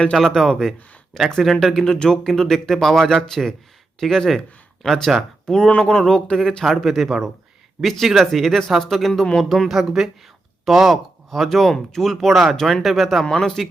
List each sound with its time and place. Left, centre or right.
0.1 s speech: centre
1.8 s speech: left
6.7 s speech: centre
9.5 s speech: centre
12.1 s speech: centre
13.2 s speech: centre